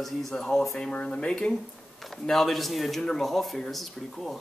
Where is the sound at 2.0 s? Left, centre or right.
Centre.